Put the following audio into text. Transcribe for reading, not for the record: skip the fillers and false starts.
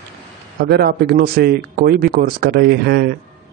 अगर आप इग्नू से कोई भी कोर्स कर रहे हैं।